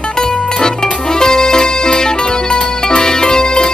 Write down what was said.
(no speech)